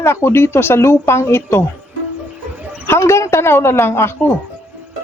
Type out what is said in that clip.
Ako dito sa lupang ito. Hanggang tanaw na lang ako.